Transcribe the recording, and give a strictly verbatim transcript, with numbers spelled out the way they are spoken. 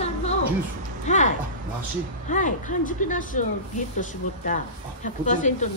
のジュース。はい。あ、梨。はい、完熟梨をギュッと絞ったひゃくパーセントの。